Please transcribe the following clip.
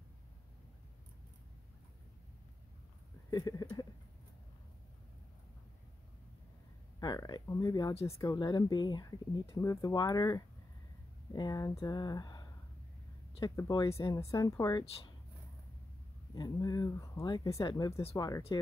All right, well, maybe I'll just go let them be. I need to move the water and check the boys in the sunporch and move, like I said, move this water too.